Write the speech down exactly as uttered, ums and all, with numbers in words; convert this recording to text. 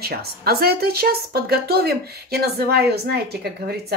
Час. А за этот час подготовим, я называю, знаете, как говорится,